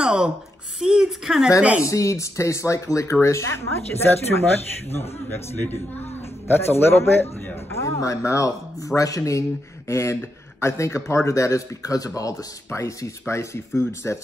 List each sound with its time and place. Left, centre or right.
0.0 s a sound: centre
0.7 s speech: centre
1.8 s a man's voice: left